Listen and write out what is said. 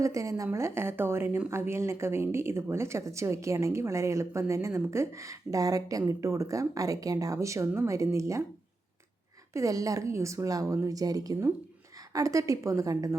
അതുപോലെ തന്നെ നമ്മൾ തോരനും അവിയലിനൊക്കെ വേണ്ടി ഇതുപോലെ ചതച്ച് വയ്ക്കുകയാണെങ്കിൽ വളരെ എളുപ്പം തന്നെ നമുക്ക് ഡയറക്റ്റ് അങ്ങ് ഇട്ട് കൊടുക്കാം, അരയ്ക്കേണ്ട ആവശ്യമൊന്നും വരുന്നില്ല. അപ്പോൾ ഇതെല്ലാവർക്കും യൂസ്ഫുൾ ആവുമെന്ന് വിചാരിക്കുന്നു. അടുത്ത ടിപ്പ് ഒന്ന് കണ്ടു.